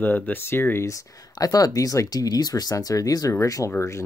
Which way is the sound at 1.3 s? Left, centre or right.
Left.